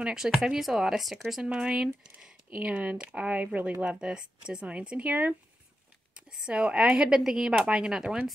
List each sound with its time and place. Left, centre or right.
0.0 s a woman's voice: centre
1.4 s a woman's voice: centre
2.5 s speech: right
3.8 s speech: centre
6.3 s a woman's voice: centre